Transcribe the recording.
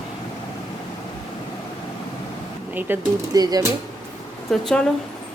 এইটা দুধ দিয়ে যাবে। তো চলো।